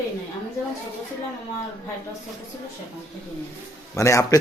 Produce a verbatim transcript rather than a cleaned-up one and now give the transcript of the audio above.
নাই, আমি যখন ছোট ছিলাম, আমার ভাইটা ছোট ছিল, সেখান থেকে নেই। মানে আপনি।